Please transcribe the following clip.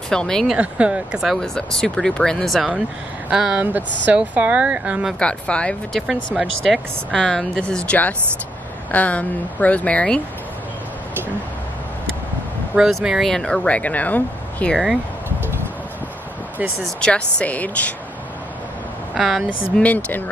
Filming because I was super duper in the zone. But so far, I've got 5 different smudge sticks. This is just rosemary and oregano here. This is just sage. This is mint and